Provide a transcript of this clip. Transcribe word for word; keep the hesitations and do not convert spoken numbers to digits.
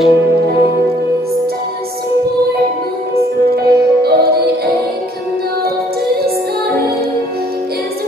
Disappointments or the aching of this life is.